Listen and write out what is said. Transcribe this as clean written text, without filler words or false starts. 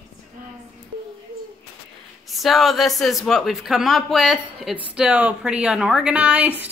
So this is what we've come up with. It's still pretty unorganized.